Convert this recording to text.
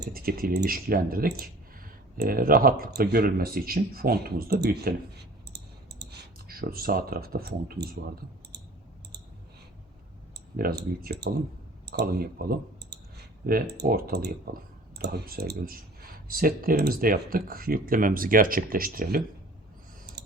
Etiketiyle ilişkilendirdik. Rahatlıkla görülmesi için fontumuzu da büyütelim. Şurada sağ tarafta fontumuz vardı. Biraz büyük yapalım. Kalın yapalım. Ve ortalı yapalım. Daha güzel görünsün. Setlerimizi de yaptık. Yüklememizi gerçekleştirelim.